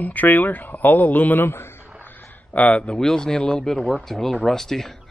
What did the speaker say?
Trailer, all aluminum. The wheels need a little bit of work. They're a little rusty.